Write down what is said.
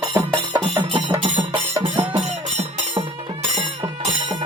(no speech)